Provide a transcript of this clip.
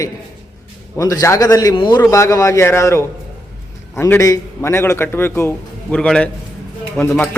ಒಂದು ಜಾಗದಲ್ಲಿ ಮೂರು ಭಾಗವಾಗಿ ಯಾರಾದರೂ ಅಂಗಡಿ ಮನೆಗಳು ಕಟ್ಟಬೇಕು ಗುರುಗಳೇ, ಒಂದು ಮಕ್ಕಳು.